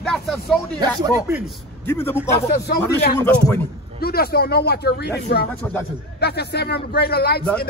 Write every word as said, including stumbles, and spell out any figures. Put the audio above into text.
That's a zodiac That's what it means. Give me the book of That's a zodiac Revelation one verse twenty. You just don't know what you're reading, bro. That's, that's what that is. That's the seven greater lights That- in.